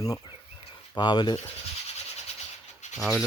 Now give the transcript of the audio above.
പാവൽ.